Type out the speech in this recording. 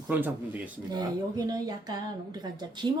그런 상품 되겠습니다. 네, 여기는 약간 우리가 이제 김.